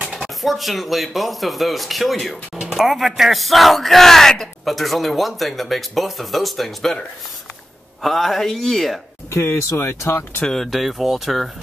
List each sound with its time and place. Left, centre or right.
0.4 s speech: centre
8.0 s speech: centre
9.3 s speech: left
10.4 s speech: centre